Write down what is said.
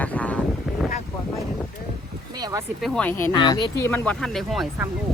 นะคะ เดินทางปลอดภัยเด้อลูกเด้อ แม่ว่าสิไปห้อยให้หน้าเวทีมันบ่ทันได้ห้อยซ้ำลูก